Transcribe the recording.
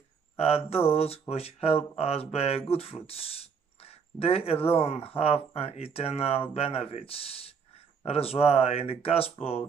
are those which help us bear good fruits. They alone have an eternal benefit. That is why in the Gospel